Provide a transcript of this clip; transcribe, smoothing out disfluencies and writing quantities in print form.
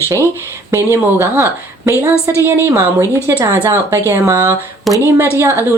ရှင်။မေမြင့်မို့ကမေလ17ရက်နေ့မှာမွေးနေ့ဖြစ်တာကြောင့်ပုဂံမှာမွေးနေ့အမှတ်တရအလှူ